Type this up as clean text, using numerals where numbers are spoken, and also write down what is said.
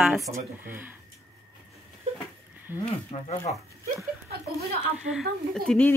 Last. Tini.